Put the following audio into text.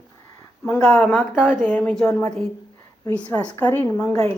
મંગાવવા માગતા હોય તો એમેઝોનમાંથી વિશ્વાસ કરીને મંગાવી.